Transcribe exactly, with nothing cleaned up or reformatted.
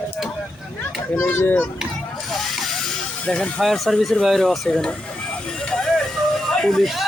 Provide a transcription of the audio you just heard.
এখানে যে দেখেন, ফায়ার সার্ভিসের বাইরেও আছে এখানে পুলিশ।